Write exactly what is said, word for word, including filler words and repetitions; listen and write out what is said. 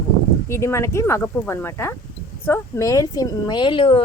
ఇది మనకి మగ పువ్వు అనమాట. So male fee male.